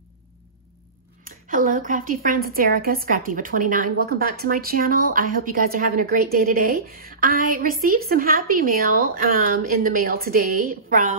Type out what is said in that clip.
Hello, crafty friends. It's Erica, ScrapDiva29. Welcome back to my channel. I hope you guys are having a great day today. I received some happy mail in the mail today from